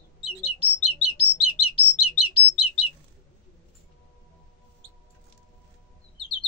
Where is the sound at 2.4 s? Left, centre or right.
Left.